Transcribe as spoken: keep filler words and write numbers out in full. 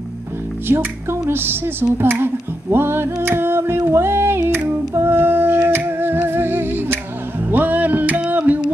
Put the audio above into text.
You're gonna sizzle, but what a lovely way to burn. What a lovely